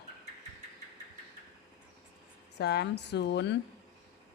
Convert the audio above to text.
30